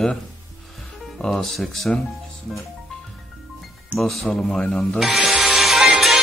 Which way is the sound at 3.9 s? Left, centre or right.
Centre.